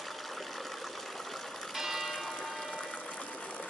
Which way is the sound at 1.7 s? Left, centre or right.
Centre.